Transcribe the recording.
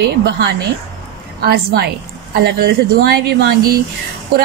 बहाने आजमाए, अल्लाह ताला से दुआएं भी मांगी।